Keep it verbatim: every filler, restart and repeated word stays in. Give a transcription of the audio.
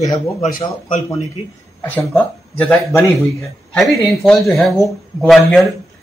जो है वो वर्षा कल होने की आशंका जताई बनी हुई है। हैवी रेनफॉल जो है वो ग्वालियर।